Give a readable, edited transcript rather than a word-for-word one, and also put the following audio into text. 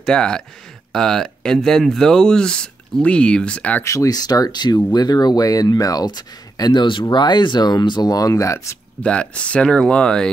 That. And then those leaves actually start to wither away and melt, and those rhizomes along that center line.